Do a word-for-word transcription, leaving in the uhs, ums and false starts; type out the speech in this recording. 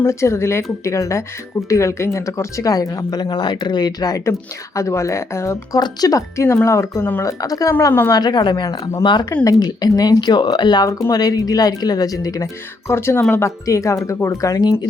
നമ്മൾ ചെറുതിലെ കുട്ടികളുടെ കുട്ടികൾക്ക് ഇങ്ങനത്തെ കുറച്ച് കാര്യങ്ങൾ അമ്പലങ്ങളായിട്ട് റിലേറ്റഡ് ആയിട്ടും അതുപോലെ കുറച്ച് ഭക്തി നമ്മൾ അവർക്ക് നമ്മൾ അതൊക്കെ നമ്മൾ അമ്മമാരുടെ കടമയാണ്. അമ്മമാർക്കുണ്ടെങ്കിൽ എന്നേ എനിക്ക് എല്ലാവർക്കും ഒരേ രീതിയിലായിരിക്കില്ലല്ലോ ചിന്തിക്കണേ. കുറച്ച് നമ്മൾ ഭക്തിയൊക്കെ അവർക്ക് കൊടുക്കുകയാണെങ്കിൽ.